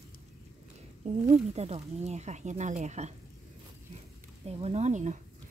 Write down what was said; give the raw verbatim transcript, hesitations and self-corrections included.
อุ้ยมีแต่ดอกยังไงค่ะเฮ็ดนาแลค่ะ แต่ว่านอนนี่เนาะ